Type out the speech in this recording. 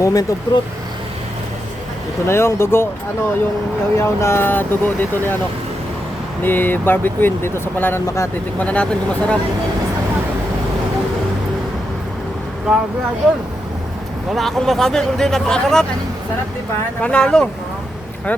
Moment of truth. Ito na yung dugo, ano, yung ihaw na dugo dito ni ano ni Barbie Queen dito sa Palanan, Makati. Tikman na natin kung masarap. Grabe, idol. Wala akong masabi kundi napakasarap. Sarap, di ba? Panalo. Ano?